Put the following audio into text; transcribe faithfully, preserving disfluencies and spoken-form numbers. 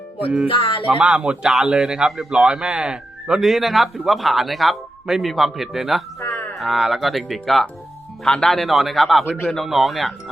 หมดจานเลย มาม่าหมดจานเลยนะครับ เรียบร้อยแม่รสนี้นะครับ ถือว่าผ่านนะครับ ไม่มีความเผ็ดเลยนะ ใช่ อ่า แล้วก็เด็กๆก็ทานได้แน่นอนนะครับอ่าเพื่อนๆน้องๆเนี่ย